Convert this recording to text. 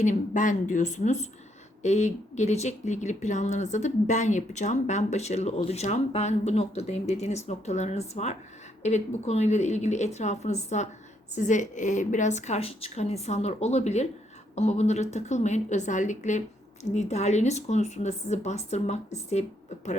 Benim, ben diyorsunuz. Gelecekle ilgili planlarınızda da ben yapacağım, ben başarılı olacağım, ben bu noktadayım dediğiniz noktalarınız var. Evet, bu konuyla ilgili etrafınızda size biraz karşı çıkan insanlar olabilir. Ama bunlara takılmayın. Özellikle liderliğiniz konusunda sizi bastırmak isteyip para